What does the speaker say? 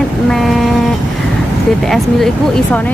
Nek BTS Meal iku isone.